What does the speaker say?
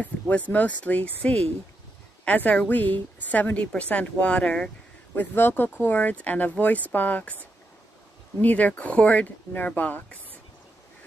Was mostly sea, as are we, 70% water, with vocal cords and a voice box, neither cord nor box.